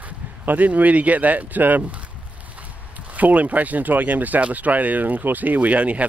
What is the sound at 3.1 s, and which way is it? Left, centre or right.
Speech, right.